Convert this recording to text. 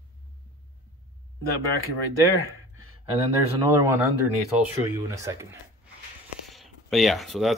That bracket right there. And then there's another one underneath. I'll show you in a second. But yeah, so that's